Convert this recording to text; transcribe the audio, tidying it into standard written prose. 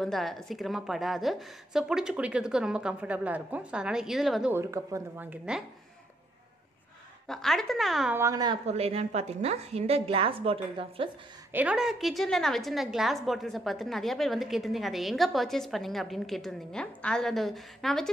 வந்து சீக்கிரமாக படாது. ஸோ பிடிச்சி குடிக்கிறதுக்கு ரொம்ப கம்ஃபர்டபுளாக இருக்கும். ஸோ அதனால் இதில் வந்து ஒரு கப் வந்து வாங்கியிருந்தேன். அடுத்து நான் வாங்கின பொருள் என்னென்னு பார்த்தீங்கன்னா இந்த கிளாஸ் பாட்டில் தான் ஃப்ரெண்ட்ஸ். என்னோடய கிச்சனில் நான் வச்சிருந்த கிளாஸ் பாட்டில்ஸை பார்த்துட்டு நிறையா பேர் வந்து கேட்டிருந்தீங்க, அதை எங்கே பர்ச்சேஸ் பண்ணீங்க அப்படின்னு கேட்டிருந்தீங்க. அதில் அந்த நான் வச்சு